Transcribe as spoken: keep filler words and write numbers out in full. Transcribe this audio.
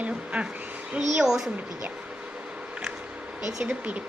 ആ, ഈ ഓസ് പിടിപ്പിക്കാം. ചേച്ചി, ഇത് പിടി.